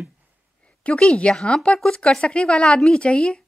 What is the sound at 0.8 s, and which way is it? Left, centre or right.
Speech, left.